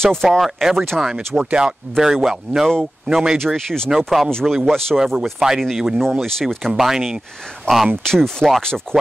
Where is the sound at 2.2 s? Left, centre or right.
Centre.